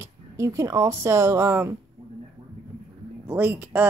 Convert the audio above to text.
You can also,